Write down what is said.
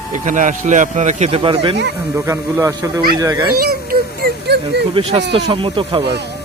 এখানে আসলে আপনারা খেতে পারবেন। দোকানগুলো আসলে ওই জায়গায় খুবই স্বাস্থ্যসম্মত খাবার।